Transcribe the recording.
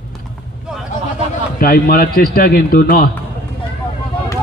Drive মারার চেষ্টা কিন্তু নয়।